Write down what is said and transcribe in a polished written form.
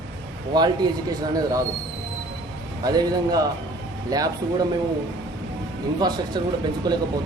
Quality education అనేది రాదు. అదేవిధంగా ల్యాబ్స్ కూడా మేము ఇన్ఫ్రాస్ట్రక్చర్ కూడా పెంచుకోలేకపోతున్నాం.